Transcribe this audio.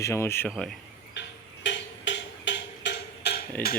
সমস্যা হয়। এই যে।